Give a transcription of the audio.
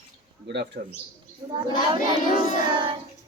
Good afternoon.